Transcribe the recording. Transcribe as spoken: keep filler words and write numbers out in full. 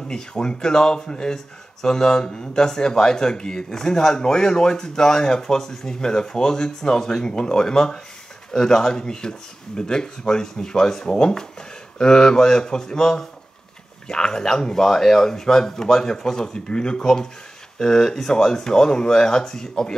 Nicht rund gelaufen ist, sondern dass er weitergeht. Es sind halt neue Leute da, Herr Voss ist nicht mehr der Vorsitzende, aus welchem Grund auch immer. Äh, da halte ich mich jetzt bedeckt, weil ich nicht weiß, warum. Äh, weil Herr Voss immer, jahrelang war er, und ich meine, sobald Herr Voss auf die Bühne kommt, äh, ist auch alles in Ordnung, nur er hat sich auf